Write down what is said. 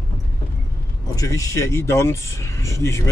Oczywiście idąc, szliśmy.